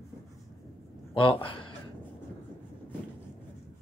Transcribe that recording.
Well,